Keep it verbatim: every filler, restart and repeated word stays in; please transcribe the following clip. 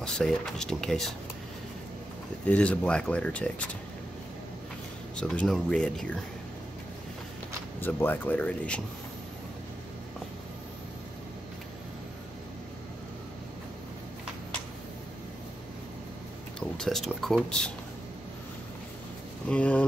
I'll say it just in case. It is a black letter text. So there's no red here. It's a black letter edition. Old Testament quotes. And